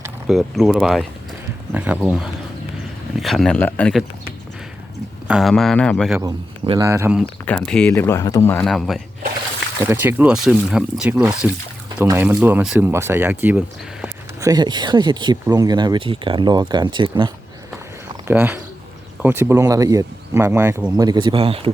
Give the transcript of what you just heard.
เปิดรูระบาย นะครับผม อันนี้ขันแน่นละอันนี้ก็ มาน้ำไว้ครับผม เวลาทำการเทเรียบร้อยเขาต้องมาน้ำไว้ แล้วก็เช็ครั่วซึมครับ เช็ครั่วซึม ตรงไหนมันรั่วมันซึมเอาสายยางจี้เบิ่ง เคยเห็นคลิปลงอยู่นะวิธีการรอการเช็คนะ ก็ คงสิบ่ลงรายละเอียดมากมายครับผมเมื่อนี้ก็สิพาทุก